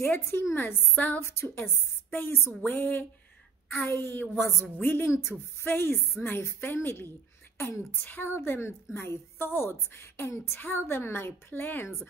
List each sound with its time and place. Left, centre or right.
0.0 s a woman's voice: left
0.9 s speech: left
1.2 s a woman's voice: left